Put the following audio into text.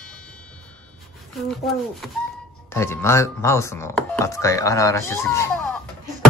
タイジ、マウスの扱い荒々しすぎ。